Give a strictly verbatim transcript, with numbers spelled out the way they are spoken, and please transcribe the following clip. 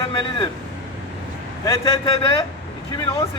Melidir. P T T'de iki bin on sekiz.